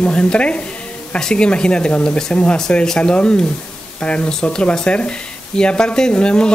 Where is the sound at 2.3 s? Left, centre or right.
Left.